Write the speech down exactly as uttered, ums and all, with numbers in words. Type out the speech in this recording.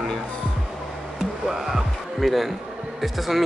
Unidos. Wow. Miren, estas son mis